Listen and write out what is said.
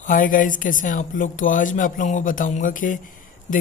Hi guys, कैसे हैं आप लोग। तो आज मैं आप लोगों को बताऊंगा कि।